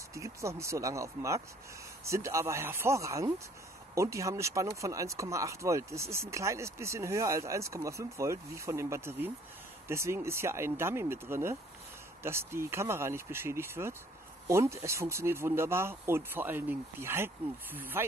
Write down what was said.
Die gibt es noch nicht so lange auf dem Markt, sind aber hervorragend und die haben eine Spannung von 1,8 Volt. Das ist ein kleines bisschen höher als 1,5 Volt, wie von den Batterien. Deswegen ist hier ein Dummy mit drin, dass die Kamera nicht beschädigt wird. Und es funktioniert wunderbar und vor allen Dingen, die halten weit.